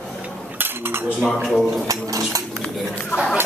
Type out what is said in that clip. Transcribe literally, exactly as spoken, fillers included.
Who was not told that he would be speaking today.